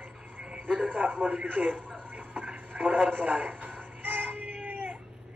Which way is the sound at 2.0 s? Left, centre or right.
Right.